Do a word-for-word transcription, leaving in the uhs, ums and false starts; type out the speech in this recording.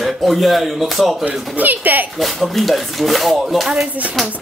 Ojeju, no co to jest w ogóle? Kitek! No to widać z góry, o, no. Ale jesteś chamski.